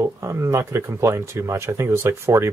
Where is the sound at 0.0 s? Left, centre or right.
Right.